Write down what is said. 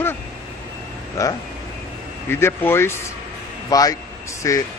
né? E depois vai ser